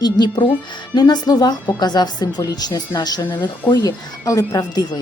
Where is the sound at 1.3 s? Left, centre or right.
Left.